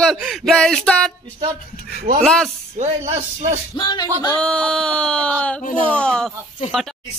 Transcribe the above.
They start. Start. Last. Oi, last, last. Oh,